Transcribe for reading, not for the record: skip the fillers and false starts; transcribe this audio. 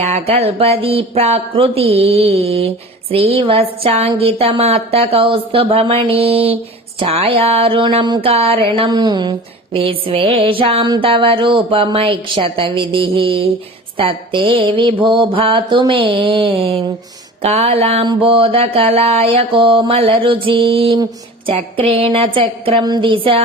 కల్పది ప్రాకృతి శ్రీవశ్చాంగితమాత్తకౌస్తుభమణి ఛాయారుణం కారణం విశ్వేషాం తవ రూపమైక్షత విధిః స్తత్తే విభో భాతు మే. కాలాంబోధకలాయ కోమలరుచి చక్రేణ చక్రం దిశ.